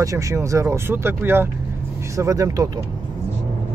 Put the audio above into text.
Facem și un 0-100 cu ea și să vedem totul.